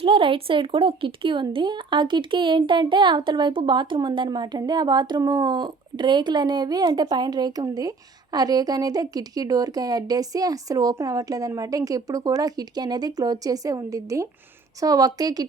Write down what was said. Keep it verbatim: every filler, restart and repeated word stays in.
లో right side కూడా ఒక కిటికీ ఉంది. ఆ కిటికీ ఏంటంటే అవతల వైపు బాత్రూమ్ ఉందన్నమాట అండి. ఆ బాత్రూము రేకులు అనేవి అంటే పైన రేకు ఉంది. ఆ రేకు అనేది కిటికీ డోర్కి అడ్డేసి అసలు ఓపెన్ అవ్వట్లేదు అనమాట. ఇంకెప్పుడు కూడా కిటికీ అనేది క్లోజ్ చేసే ఉండిద్ది. సో ఒకే కిటికీ.